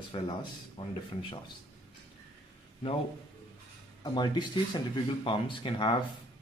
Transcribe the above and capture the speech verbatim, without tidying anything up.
As well as on different shafts. Now, a multi-stage centrifugal pumps can have